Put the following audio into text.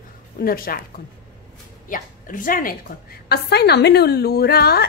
ونرجع لكم. يا رجعنا لكم، قصينا من الوراق.